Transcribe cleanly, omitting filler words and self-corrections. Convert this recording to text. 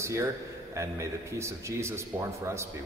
Year, and may the peace of Jesus born for us be